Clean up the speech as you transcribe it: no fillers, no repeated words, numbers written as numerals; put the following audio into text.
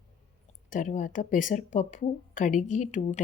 తర్వాత పెసరపప్పు కడిగి 2.